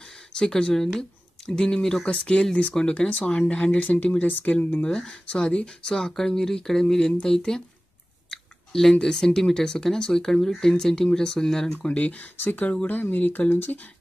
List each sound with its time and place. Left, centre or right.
0.4 s speech: centre; by 4.8 s left
4.8 s speech: centre
5.9 s speech: centre
11.8 s speech: left